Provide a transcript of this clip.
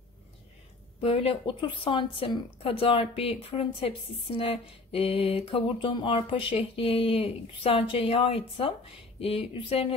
Böyle 30 santim kadar bir fırın tepsisine kavurduğum arpa şehriyeyi güzelce yaydım. Üzerine